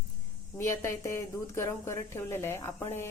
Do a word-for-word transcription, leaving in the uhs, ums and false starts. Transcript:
मी आता इथे दूध गरम करत ठेवलेलं आहे. आपण हे.